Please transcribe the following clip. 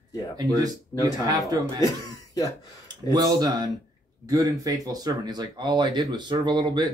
Yeah. And you have to imagine. Yeah. Well done, good and faithful servant. He's like, all I did was serve a little bit.